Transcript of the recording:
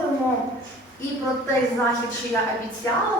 І про той захід, що я обіцяла.